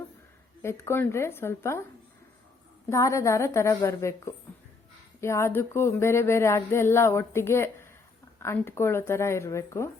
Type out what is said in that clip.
ಎತ್ಕೊಂಡ್ರೆ ಸ್ವಲ್ಪ ದಾರ ದಾರ ಥರ ಬರಬೇಕು. ಯಾವುದಕ್ಕೂ ಬೇರೆ ಬೇರೆ ಆಗದೆ ಎಲ್ಲ ಒಟ್ಟಿಗೆ ಅಂಟ್ಕೊಳ್ಳೋ ಥರ ಇರಬೇಕು.